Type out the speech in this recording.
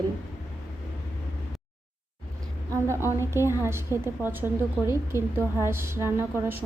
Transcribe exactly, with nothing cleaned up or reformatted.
আমরা অনেকেই হাঁস খেতে পছন্দ করি, কিন্তু হাঁস রান্না করার সময়।